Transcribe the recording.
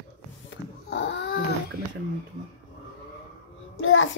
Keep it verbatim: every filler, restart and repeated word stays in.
Não fica mexendo muito, não.